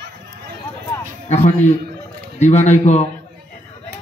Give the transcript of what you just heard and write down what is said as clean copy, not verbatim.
এখনি দিবানৈক।